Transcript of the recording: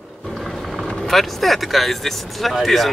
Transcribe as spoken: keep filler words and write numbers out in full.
What is that, guys? This is like this, you